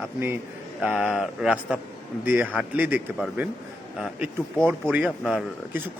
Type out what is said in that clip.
আপনি রাস্তা দিয়ে হাঁটলেই দেখতে পারবেন, একটু পর পরই আপনার কিছুক্ষণ।